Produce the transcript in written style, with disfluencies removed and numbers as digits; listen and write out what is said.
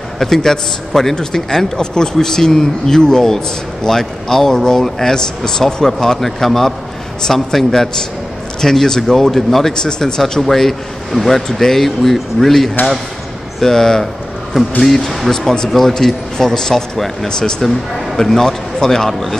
I think that's quite interesting. And of course, we've seen new roles, like our role as a software partner come up, something that 10 years ago did not exist in such a way, and where today we really have the complete responsibility for the software in a system, but not for the hardware.